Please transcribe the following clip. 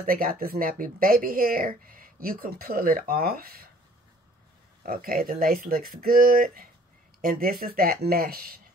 They got this nappy baby hair. You can pull it off. Okay, the lace looks good. And this is that mesh.